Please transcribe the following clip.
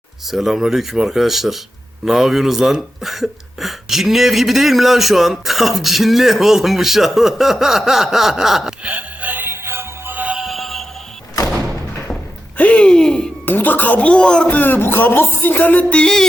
Selamünaleyküm arkadaşlar. Ne yapıyorsunuz lan? Cinli ev gibi değil mi lan şu an? Tam cinli ev oğlum bu şu an. Hey, burada kablo vardı. Bu kablosuz internet değil.